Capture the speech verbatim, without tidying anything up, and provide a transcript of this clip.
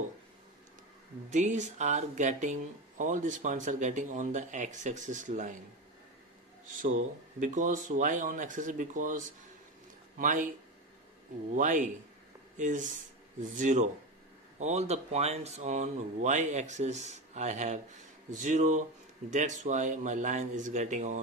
These are getting, all these points are getting on the x-axis line. So because why on x-axis? Because my y is zero. All the points on y-axis I have zero. That's why my line is getting on.